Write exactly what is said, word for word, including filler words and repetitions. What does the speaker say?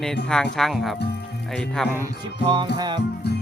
ในทางช่างครับ ไอ้ทำ ชิปทองครับ